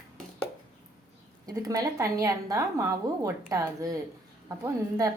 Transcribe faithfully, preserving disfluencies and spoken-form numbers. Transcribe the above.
இதுக்கு மேலே தண்ணியாக இருந்தால் மாவு ஒட்டாது. அப்போது இந்த.